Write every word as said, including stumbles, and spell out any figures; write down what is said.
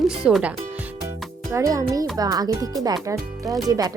Soda. এবারে আমি আগে থেকে ব্যাটারটা যে ব্যাটার।